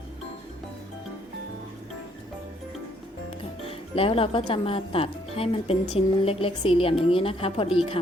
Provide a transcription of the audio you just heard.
แล้วเราก็จะมาตัดให้มันเป็นชิ้นเล็กๆสี่เหลี่ยมอย่างนี้นะคะ พอดีคำ